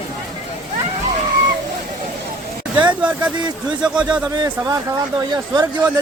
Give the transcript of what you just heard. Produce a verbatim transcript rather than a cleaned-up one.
જય દ્વારકાધીશ. જોઈ શકો છો તમે, સવાર સવાર તો અહીંયા સ્વર્ગ જેવો.